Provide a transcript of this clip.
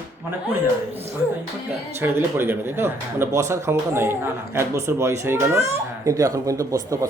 মানে পড়ে যাবে হয়তো ই করতে। ছেড়ে দিলে পড়ে যাবে, তাই তো? মানে বসার ক্ষমতা নেই। না, না। 1 বছর বয়স হয়ে গেল, কিন্তু এখন পর্যন্ত বসতে পারছে।